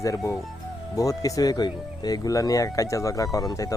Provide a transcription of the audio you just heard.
নিজের বউ, বহুত কিছুই কইব। তো এগুলা নিয়ে কাজ্জা ঝগড়া করন চাইতো।